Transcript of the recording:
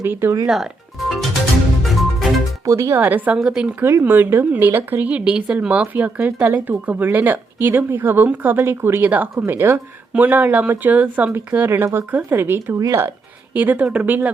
தெரிவித்துள்ளார். புதிய அரசாங்கத்தின் கீழ் மீண்டும் நிலக்கரி, டீசல் மாஃபியாக்கள் தலை தூக்கவுள்ளன. இது மிகவும் கவலைக்குரியதாகும் என முன்னாள் அமைச்சர் சம்பிக்க ரணவக்க தெரிவித்துள்ளார். இது தொடர்பில்